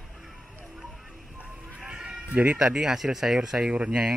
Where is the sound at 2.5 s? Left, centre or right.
Centre.